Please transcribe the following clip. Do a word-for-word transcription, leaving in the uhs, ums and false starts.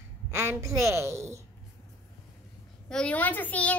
And play. So you want to see?